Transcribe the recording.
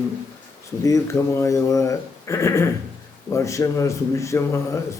സുദീർഘമായ വർഷങ്ങൾ സുഭിക്ഷമായ.